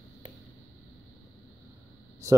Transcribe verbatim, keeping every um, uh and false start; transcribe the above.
So.